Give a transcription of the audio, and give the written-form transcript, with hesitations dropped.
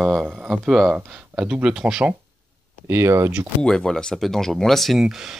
Un peu à double tranchant. Et du coup, ouais, voilà, ça peut être dangereux. Bon, là, c'est une.